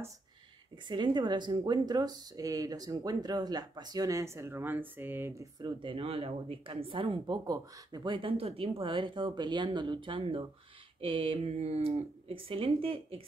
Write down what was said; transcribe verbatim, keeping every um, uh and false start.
Excelente para los encuentros, eh, los encuentros, las pasiones, el romance, el disfrute, ¿no? La, descansar un poco después de tanto tiempo de haber estado peleando, luchando. Eh, excelente, excelente.